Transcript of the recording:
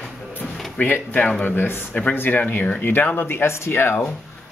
We hit download this. It brings you down here. You download the STL.